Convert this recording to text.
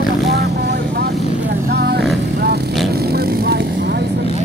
The Farm Boy, Marty Leonard from Team Quick Light Racing.